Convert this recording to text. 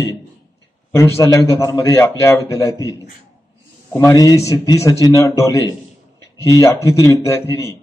प्रवेश झालेल्या विद्यार्थ्यांमध्ये आपल्या विद्यालयातील कुमारी सिद्धी सचिन डोले ही आठवीतील विद्यार्थिनी.